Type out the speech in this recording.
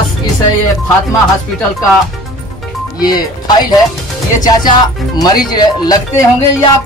इस ये फातिमा हॉस्पिटल का ये फाइल है। ये चाचा मरीज लगते होंगे या?